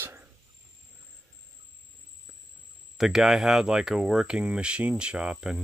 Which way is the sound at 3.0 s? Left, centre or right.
Centre.